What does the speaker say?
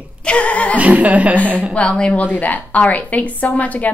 Well, maybe we'll do that. All right. Thanks so much again.